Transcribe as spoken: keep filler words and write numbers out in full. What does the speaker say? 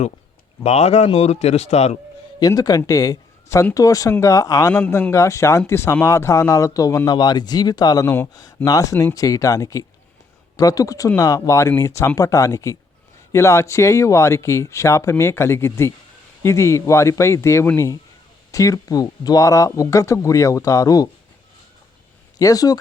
బాగా నోరు తెరుస్తారు. ఎందుకంటే సంతోషంగా, ఆనందంగా, శాంతి సమాధానాలతో ఉన్న వారి జీవితాలను నాశనం చేయటానికి, బ్రతుకుతున్న వారిని చంపటానికి. ఇలా చేయు వారికి శాపమే కలిగిద్ది. ఇది వారిపై దేవుని తీర్పు ద్వారా ఉగ్రతకు గురి అవుతారు. యేసు.